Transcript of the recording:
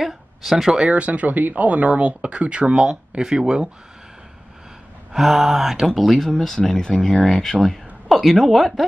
Central air, central heat, all the normal accoutrement, if you will. I don't believe I'm missing anything here, actually. Oh, you know what?